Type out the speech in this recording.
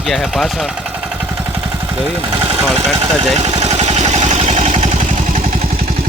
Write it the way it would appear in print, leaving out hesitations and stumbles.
ગયા હે પાછળ, જોયું ને, ખળ કાઢતા જાય.